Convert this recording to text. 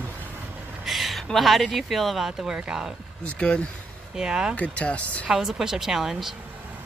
Well, how did you feel about the workout? It was good. Yeah? Good test. How was the push-up challenge?